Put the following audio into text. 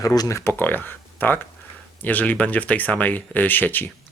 Różnych pokojach, tak? Jeżeli będzie w tej samej sieci.